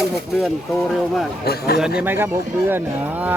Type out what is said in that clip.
6 เดือนโตเร็วมาก 6 เดือนใช่ไหมครับ6 เดือน